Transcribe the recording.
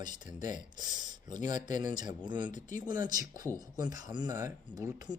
하실 텐데 러닝할 때는 잘 모르는데 뛰고 난 직후 혹은 다음날 무릎